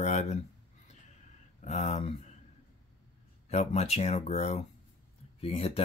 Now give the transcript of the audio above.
Help my channel grow. If you can hit that